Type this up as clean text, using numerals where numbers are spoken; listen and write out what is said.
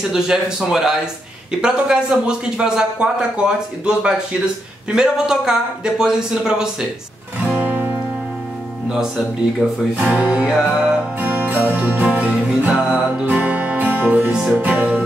Do Jefferson Moraes. E pra tocar essa música a gente vai usar 4 acordes e 2 batidas. Primeiro eu vou tocar e depois eu ensino pra vocês. Nossa briga foi feia, tá tudo terminado, por isso eu quero